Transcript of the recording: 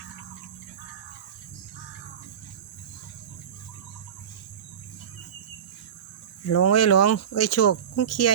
หลงเอ้ยหลงเอ้ยโชคมึงเคลียร์